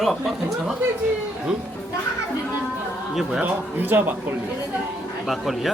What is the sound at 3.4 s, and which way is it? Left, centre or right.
Speech, right.